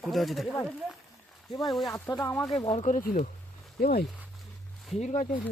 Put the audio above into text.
কোথায় আছে? এ ভাই, ওই আত্মাটা আমাকে বর করেছিল। এ ভাই, খেজুর গাছে।